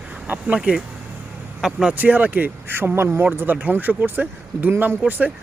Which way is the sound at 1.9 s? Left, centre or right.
Right.